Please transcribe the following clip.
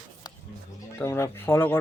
তোমরা ফলো করো।